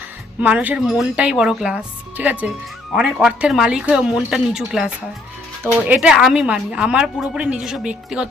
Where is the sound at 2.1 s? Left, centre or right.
Right.